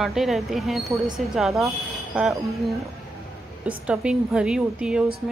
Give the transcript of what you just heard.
रहते हैं, थोड़े से ज़्यादा स्टफिंग भरी होती है उसमें।